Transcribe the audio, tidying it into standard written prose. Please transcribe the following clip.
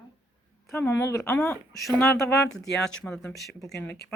Tamam, olur ama şunlar da vardı diye açmadım bugünlük.